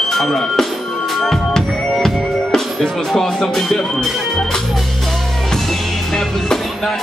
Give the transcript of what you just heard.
All right. This one's called Something Different. We ain't never seen nothing.